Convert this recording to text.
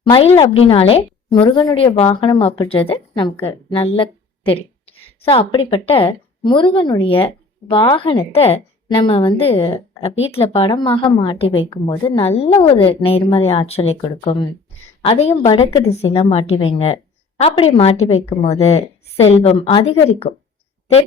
மயில் அப்படின்னாலே முருகனுடைய வாகனம் அப்படின்றது நமக்கு நல்ல தெரியும். ஸோ அப்படிப்பட்ட முருகனுடைய வாகனத்தை நம்ம வீட்டில் படமாக மாட்டி வைக்கும்போது நல்ல ஒரு நேர்மறை ஆற்றலை கொடுக்கும். அதையும் வடக்கு திசையில மாட்டி வைங்க. அப்படி மாட்டி வைக்கும் போது செல்வம் அதிகரிக்கும்.